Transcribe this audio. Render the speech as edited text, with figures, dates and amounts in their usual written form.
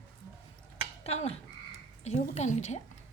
ကောင်းလားအရိုးပကံတွေထက်။